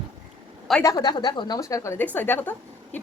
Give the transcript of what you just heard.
ওই দেখো দেখো দেখো, নমস্কার করে, দেখছো? ওই দেখো তো কি।